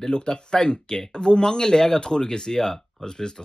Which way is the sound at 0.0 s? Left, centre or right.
Left.